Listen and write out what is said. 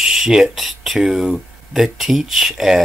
Shit to the Teach.